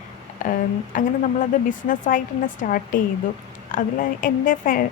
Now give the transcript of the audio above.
അങ്ങനെ നമ്മളത് ബിസിനസ്സായിട്ട് തന്നെ സ്റ്റാർട്ട് ചെയ്തു. അതിൽ എന്റെ.